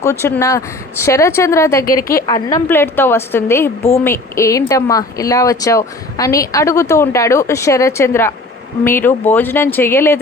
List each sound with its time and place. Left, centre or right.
0.0 s a woman's voice: centre
1.8 s a woman's voice: left
2.1 s a woman's voice: centre